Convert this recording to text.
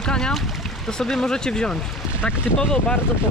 To sobie możecie wziąć. Tak typowo bardzo po